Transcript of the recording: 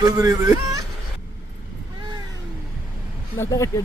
നല്ല.